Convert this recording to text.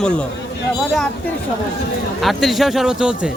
বললো? 3800 সর্বোচ্চ চলছে।